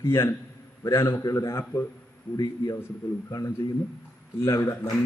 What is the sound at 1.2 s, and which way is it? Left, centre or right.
Speech, left.